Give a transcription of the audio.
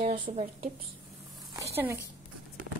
Super tips que están aquí.